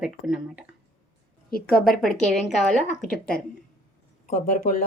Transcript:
పెట్టుకున్నమాట. ఈ కొబ్బరి పొడికి ఏమేం కావాలో అక్క చెప్తారు. కొబ్బరి పొడిలో.